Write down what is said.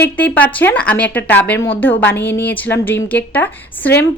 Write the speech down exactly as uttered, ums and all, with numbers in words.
দেখতেই পাচ্ছেন আমি একটা টাবের মধ্যেও বানিয়ে নিয়েছিলাম ড্রিম কেকটা। সেম।